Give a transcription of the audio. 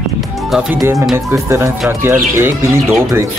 काफ़ी देर मैंने इसको इस तरह किया, एक भी नहीं दो ब्रेक्स।